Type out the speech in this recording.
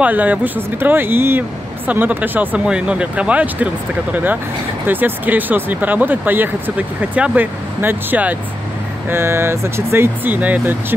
Буквально я вышла из метро, и со мной попрощался мой номер трамвая, 14, который, да. То есть я все-таки решила с ним поработать, поехать все-таки хотя бы начать, значит, зайти на это.